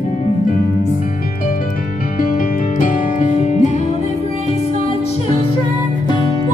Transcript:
Now they've raised 5 children.